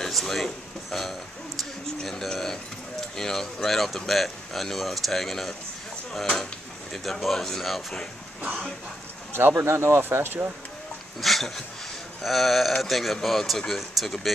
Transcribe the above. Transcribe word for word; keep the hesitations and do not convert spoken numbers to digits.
It's late, uh, and uh, you know, right off the bat, I knew I was tagging up uh, if that ball was in the outfield. Does Albert not know how fast you are? uh, I think that ball took a took a big.